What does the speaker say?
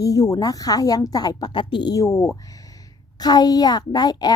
อยู่นะคะ ยังจ่ายปกติอยู่ ใครอยากได้แอป